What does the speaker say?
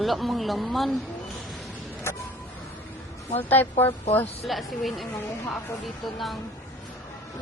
Wala mang laman. Multi-purpose. Wala si Wayne ay manguha ako dito ng